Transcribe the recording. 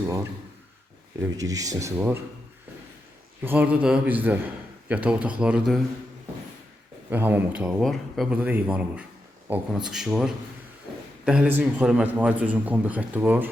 Var. Belə bir giriş hissəsi var. Yuxarıda da bizdə yataq otaqlarıdır və hamam otağı var və burada da eyvanı var. Balkona çıxışı var. Dəhlizin yuxarı mərtəbə ayrıca özünün kombi xətti var.